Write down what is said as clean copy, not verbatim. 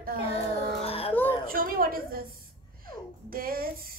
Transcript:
Show me what is this. This.